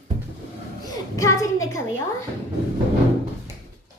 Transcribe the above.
Kart elimde kalıyor.